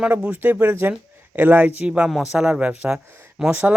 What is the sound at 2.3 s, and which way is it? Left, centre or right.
Speech, centre.